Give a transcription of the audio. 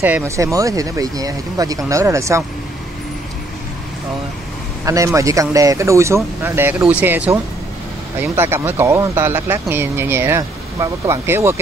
Xe mà xe mới thì nó bị nhẹ thì chúng ta chỉ cần nới ra là xong. Anh em mà chỉ cần đè cái đuôi xuống, đè cái đuôi xe xuống, rồi chúng ta cầm cái cổ chúng ta lắc lắc nhẹ nhẹ nhẹ ra, các bạn kéo qua.